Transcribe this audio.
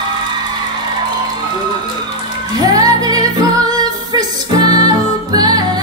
Headed for the Frisco Bay.